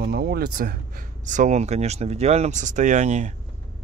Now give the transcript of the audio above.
На улице. Салон, конечно, в идеальном состоянии.